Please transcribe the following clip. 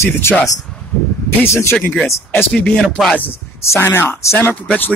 See the trust. Peace and chicken grits. SPB Enterprises. Sign out. Salmon perpetually.